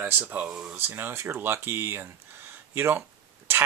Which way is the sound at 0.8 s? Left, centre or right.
Right.